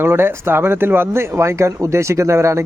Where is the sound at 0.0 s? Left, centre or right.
Right.